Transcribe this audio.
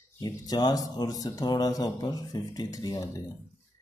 ये 50 और उससे थोड़ा सा ऊपर 53 आ जाएगा।